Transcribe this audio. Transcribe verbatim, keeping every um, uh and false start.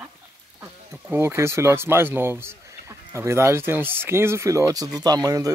Eu coloquei os filhotes mais novos. Na verdade, tem uns quinze filhotes do tamanho